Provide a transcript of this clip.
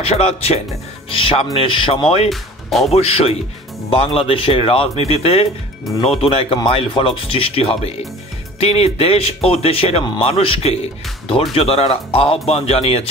আশা রাখছেন সামনের সময় অবশ্যই বাংলাদেশের রাজনীতিতে নতুন এক মাইলফলক সৃষ্টি হবে। তিনি দেশ ও দেশের মানুষকে ধৈর্য ধরার আহ্বান জানিয়েছেন।